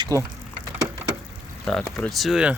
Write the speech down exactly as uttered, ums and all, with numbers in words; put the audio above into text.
Так, працює.